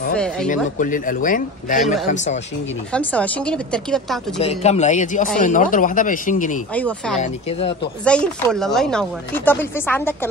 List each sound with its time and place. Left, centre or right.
0.1 s speech: centre
0.7 s speech: left
2.9 s speech: centre
4.4 s speech: centre
6.7 s speech: centre
7.2 s speech: centre
8.0 s speech: centre